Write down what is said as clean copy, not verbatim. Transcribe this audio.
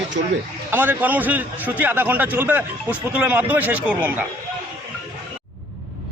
চলবে? আমাদের কর্মসূচি আধা ঘন্টা চলবে, পুষ্পতুলের মাধ্যমে শেষ করব আমরা।